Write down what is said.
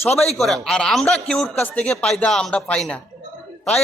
সবাই করে, আর আমরা কেউর কাছ থেকে ফায়দা আমরা পাই না। তাই।